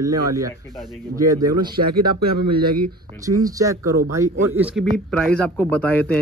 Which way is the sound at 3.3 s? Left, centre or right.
Centre.